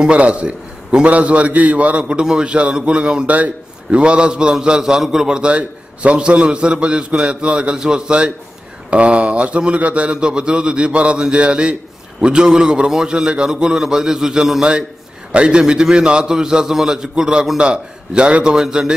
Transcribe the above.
కుంభరాశి వారికి ఈ వారం కుటుంబ విషయాలు అనుకూలంగా ఉంటాయి. వివాదాస్పద అంశాలు సానుకూల పడతాయి. సంస్థలను విస్తరింపజేసుకునే యత్నాలు కలిసి వస్తాయి. అష్టములుగా తైలంతో ప్రతిరోజు దీపారాధన చేయాలి. ఉద్యోగులకు ప్రమోషన్ లేక అనుకూలమైన బదిలీ సూచనలు ఉన్నాయి. అయితే మితిమీరిన ఆత్మవిశ్వాసం వల్ల చిక్కులు రాకుండా జాగ్రత్త వహించండి.